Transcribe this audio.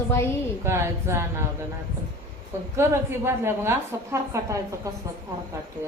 बाई. काय जाणवलं नाही, पण पण कर की भरल्या मग असं फारकाटायचं, कसं फारकाट.